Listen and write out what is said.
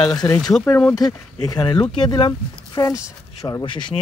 গাছের এই ঝোপের মধ্যে এখানে লুকিয়ে দিলাম। ফ্রেন্ডস, সর্বশেষ নিয়ে।